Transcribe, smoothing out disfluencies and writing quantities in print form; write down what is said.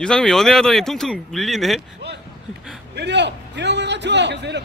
유상민 연애하더니 퉁퉁 밀리네. 내려! 대형을 갖춰!